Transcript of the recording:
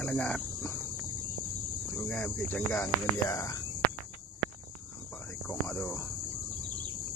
Langat. Sungai Bukit Canggang dengan dia. Nampak sekong lah tu.